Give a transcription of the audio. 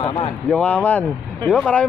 Yumaman. Di ba marami